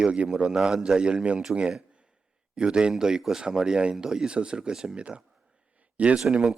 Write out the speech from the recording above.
지역이므로 나은 자 10명 중에 유대인도 있고 사마리아인도 있었을 것입니다. 예수님은